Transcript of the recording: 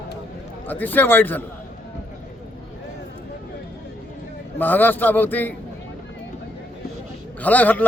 अतिशय वाईट झालं. महाराष्ट्रावरती घाला घातला.